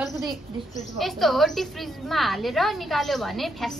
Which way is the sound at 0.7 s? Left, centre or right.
Centre.